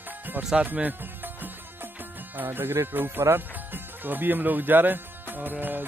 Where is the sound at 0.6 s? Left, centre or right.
Right.